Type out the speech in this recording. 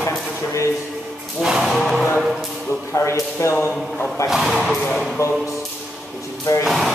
Temperature is, warm water will carry a film of bacteria and bugs, which is very